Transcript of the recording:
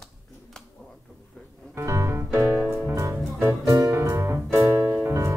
1, 2, 3.